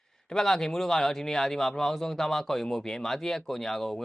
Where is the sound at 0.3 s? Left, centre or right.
Centre.